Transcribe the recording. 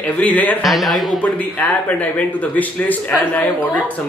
Everywhere, and I opened the app and I went to the wish list and I ordered some.